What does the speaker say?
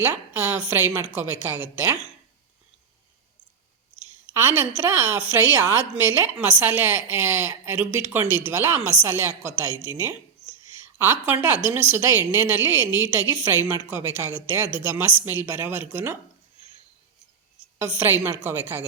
ಎಲ್ಲ ಫ್ರೈ ಮಾಡ್ಕೋಬೇಕಾಗುತ್ತೆ. ಆ ನಂತರ ಫ್ರೈ ಆದಮೇಲೆ ಮಸಾಲೆ ರುಬ್ಬಿಟ್ಕೊಂಡಿದ್ವಲ್ಲ, ಆ ಮಸಾಲೆ ಹಾಕ್ಕೋತಾ ಇದ್ದೀನಿ. ಹಾಕ್ಕೊಂಡು ಅದನ್ನು ಸುಧಾ ಎಣ್ಣೆಯಲ್ಲಿ ನೀಟಾಗಿ ಫ್ರೈ ಮಾಡ್ಕೋಬೇಕಾಗುತ್ತೆ. ಅದು ಘಮ ಸ್ಮೆಲ್ ಬರೋವರೆಗೂ ಫ್ರೈ ಮಾಡ್ಕೋಬೇಕಾಗುತ್ತೆ.